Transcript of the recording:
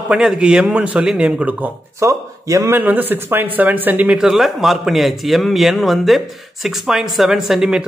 பண்ணி அதுக்கு எம்னு சொல்லி நேம் கொடுக்கும். ஸோ எம்என் வந்து 6.7 சென்டிமீட்டர்ல மார்க் பண்ணியாச்சு. எம்என் வந்து 6.7 சென்டிமீட்டர்.